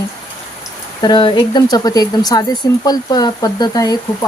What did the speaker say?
तर एकदम चपाती एकदम साधे सिंपल पद्धत आहे खूप.